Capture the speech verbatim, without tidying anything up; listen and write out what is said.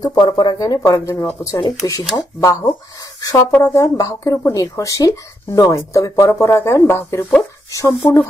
পরপরাগায়নে পরাগরেণুর অপচয় অনেক বেশি হয়। বাহক স্বপরাগায়ন বাহকের উপর নির্ভরশীল নয়, তবে পরপরাগায়ন বাহকের উপর সম্পূর্ণ।